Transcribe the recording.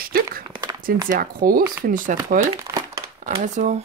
Stück. Sind sehr groß, finde ich sehr toll. Also.